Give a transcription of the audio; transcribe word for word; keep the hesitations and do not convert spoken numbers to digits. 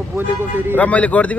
बोलेको फेरि। र मैले गरिदिएँ।